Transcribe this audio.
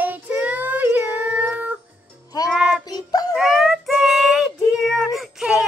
To you. Happy birthday, dear.